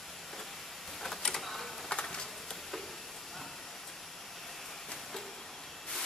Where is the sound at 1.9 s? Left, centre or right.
Left.